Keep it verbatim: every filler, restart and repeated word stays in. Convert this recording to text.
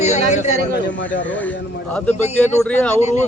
ಅದ್ರ ಬಗ್ಗೆ ನೋಡ್ರಿ ಅವರು.